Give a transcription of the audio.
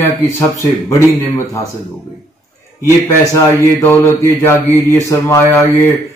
की सबसे बड़ी नेमत हासिल हो गई। ये पैसा, ये दौलत, ये जागीर, ये सरमाया, ये।